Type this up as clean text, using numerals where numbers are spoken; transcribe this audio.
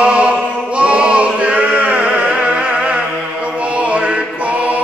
Djevojko.